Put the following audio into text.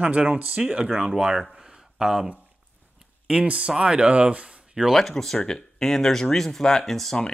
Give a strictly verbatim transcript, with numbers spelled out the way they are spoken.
I don't see a ground wire um, inside of your electrical circuit, and there's a reason for that in some